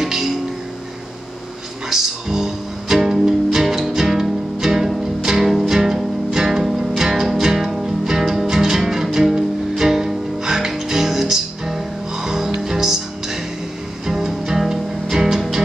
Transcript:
Of my soul. I can feel it on Sunday.